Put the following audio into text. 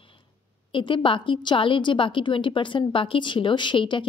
এতে বাকি চালের যে বাকি 20% বাকি ছিল সেইটা।